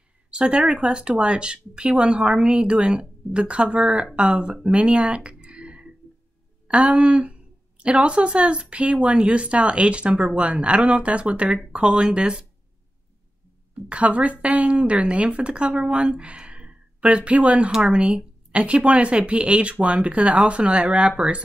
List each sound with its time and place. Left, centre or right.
0.3 s speech: right
4.6 s a sound: centre
6.7 s speech: right
13.7 s speech: right
17.6 s speech: centre